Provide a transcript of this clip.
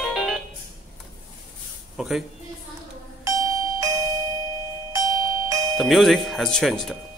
Okay. The music has changed.